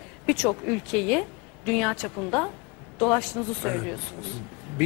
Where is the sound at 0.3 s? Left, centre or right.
Centre.